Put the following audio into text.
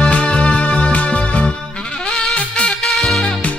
(no speech)